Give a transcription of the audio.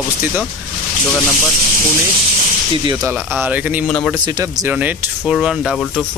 অবস্থিত, দোকান নাম্বার 19, তৃতীয় তলা। আর এখানে ইমো নাম্বারটা সেটা 0841224।